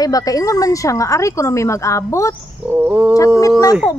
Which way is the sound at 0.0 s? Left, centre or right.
Left.